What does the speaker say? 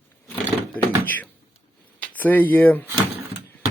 Річ. Це є.